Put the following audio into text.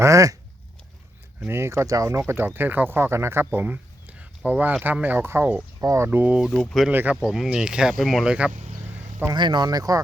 อันนี้ก็จะเอานกกระจอกเทศเข้าคอกกันนะครับผม เพราะว่าถ้าไม่เอาเข้าก็ดูพื้นเลยครับผมนี่แคบไปหมดเลยครับ ต้องให้นอนในคอก